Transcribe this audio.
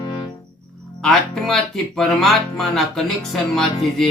આત્માથી પરમાત્માના કનેક્શનમાંથી જે.